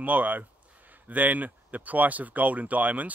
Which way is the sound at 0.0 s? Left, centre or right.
Right.